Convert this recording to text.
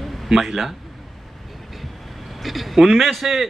महिला, उनमें से।